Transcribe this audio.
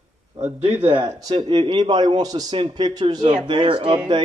Do that. So if anybody wants to send pictures of their updates.